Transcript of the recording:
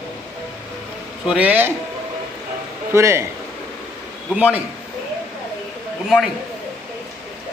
Suri, Suri, good morning, good morning.